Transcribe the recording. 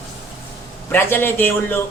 ప్రజలే దేవుళ్ళు.